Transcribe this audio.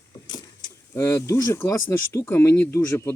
Дуже класна штука, мені дуже подобається.